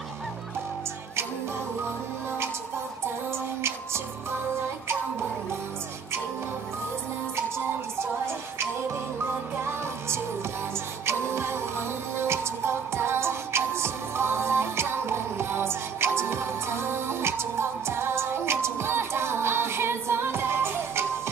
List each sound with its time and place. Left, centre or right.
3.3 s music: right
9.7 s music: right